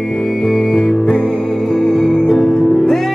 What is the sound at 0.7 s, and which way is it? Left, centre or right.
Music, centre.